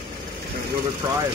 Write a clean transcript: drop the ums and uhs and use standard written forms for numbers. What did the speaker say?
A little bit fry.